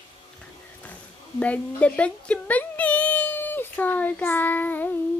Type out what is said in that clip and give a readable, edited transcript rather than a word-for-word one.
Bendy, bendy, bendy. Sorry guys.